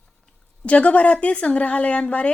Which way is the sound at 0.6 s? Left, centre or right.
Left.